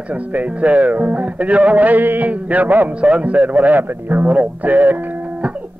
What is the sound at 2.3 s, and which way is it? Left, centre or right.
Speech, right.